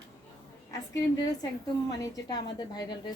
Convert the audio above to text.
Ice cream dress একদম মানে যেটা আমাদের ভাইরাল ড্রেস।